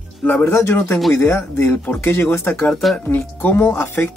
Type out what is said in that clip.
La verdad yo no tengo idea del por qué llegó esta carta ni cómo afecta.